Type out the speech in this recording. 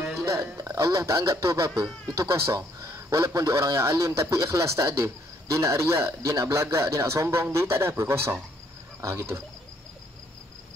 Tidak, Allah tak anggap tu apa-apa. Itu kosong. Walaupun dia orang yang alim tapi ikhlas tak ada. Dia nak riak, dia nak belagak, dia nak sombong, dia tak ada apa, kosong. Gitu.